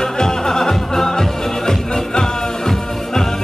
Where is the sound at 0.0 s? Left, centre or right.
Centre.